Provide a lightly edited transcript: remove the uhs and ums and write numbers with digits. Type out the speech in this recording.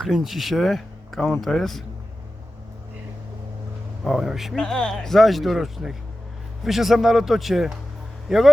Krynci sie. Kaj ôn to je? Ô, już mi. Zaś do rocznych. Wy sie sam nalotocie. Jŏ